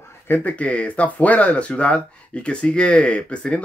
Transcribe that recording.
Gente que está fuera de la ciudad y que sigue pues, teniendo